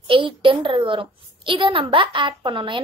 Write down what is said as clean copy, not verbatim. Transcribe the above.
8ன்றது வரும். இதை நம்ம ஆட் பண்ணணும்.